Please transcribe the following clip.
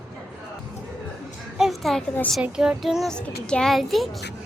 Evet arkadaşlar, gördüğünüz gibi geldik.